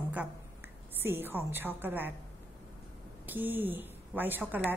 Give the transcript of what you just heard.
กับสีของช็อกโกแลต ที่ white chocolate.